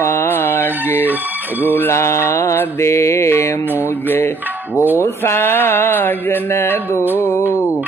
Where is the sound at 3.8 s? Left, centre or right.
Left.